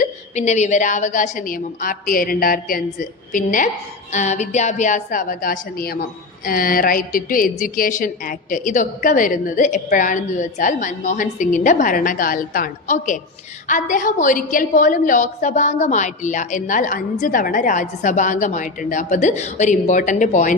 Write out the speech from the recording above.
പിന്നെ വിവരാവകാശ നിയമം RTI 2005, പിന്നെ വിദ്യാഭ്യാസ അവകാശ നിയമം, right to education act, ഇതൊക്കെ വരുന്നത് എപ്പോഴാണെന്ന് ചോദിച്ചാൽ മൻമോഹൻ സിംഗിന്റെ ഭരണകാലത്താണ്. ഓക്കെ, അദ്ദേഹം ഒരിക്കൽ പോലും ലോക്സഭാംഗമായിട്ടില്ല. എന്നാൽ 5 തവണ രാജ്യസഭാംഗമായിട്ടുണ്ട്. അപ്പോൾ അത് ഒരു ഇമ്പോർട്ടന്റ് പോയിന്റ്.